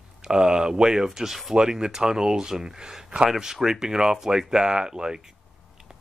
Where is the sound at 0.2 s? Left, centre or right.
Centre.